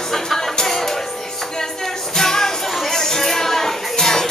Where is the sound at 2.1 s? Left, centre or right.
Centre.